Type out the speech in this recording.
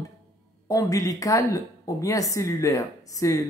Ombilical ou bien cellulaire. C'est